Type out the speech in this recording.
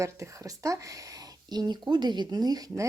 Хреста і нікуди від них не.